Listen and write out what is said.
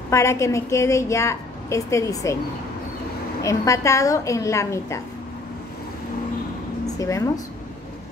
Para que me quede ya este diseño empatado en la mitad. ¿Sí vemos?